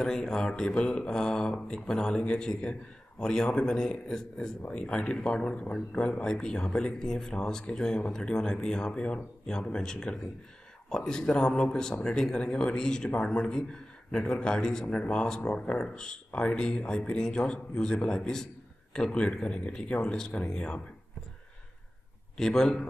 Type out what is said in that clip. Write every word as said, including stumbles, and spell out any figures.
Table एक बना लेंगे, ठीक है। और यहाँ पे मैंने इस, इस I T department के one twelve I P यहाँ पे लिख दिए हैं, फ्रांस के जो है one thirty one I P यहाँ पे और यहाँ पे मेंशन कर दिए। और इसी तरह हम लोग फिर सबनेटिंग करेंगे और ईच डिपार्टमेंट की network I D, subnet mask, broadcast I D, I P range और usable I Ps calculate करेंगे, ठीक है, और लिस्ट करेंगे यहाँ पे टेबल।